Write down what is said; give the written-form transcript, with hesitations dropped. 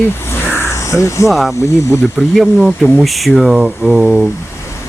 Ну, а мені буде приємно, тому що.